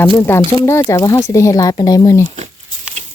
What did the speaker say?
ตามรุ่นตามชมเด้อจ้ะว่าเฮาสิได้เฮ็ดหลายปานใดมื้อนี้